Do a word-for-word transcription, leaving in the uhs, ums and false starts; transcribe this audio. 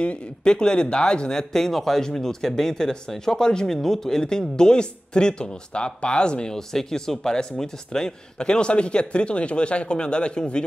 Peculiaridades, né, tem no acorde diminuto, que é bem interessante. O acorde diminuto, ele tem dois trítonos, tá? Pasmem, eu sei que isso parece muito estranho. Pra quem não sabe o que é trítono, gente, eu vou deixar recomendado aqui um vídeo.